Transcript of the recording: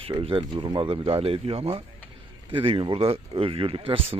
Özel durumlarda müdahale ediyor ama dediğim gibi burada özgürlükler sınırlı.